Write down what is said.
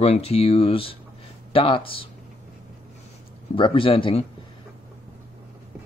Going to use dots representing.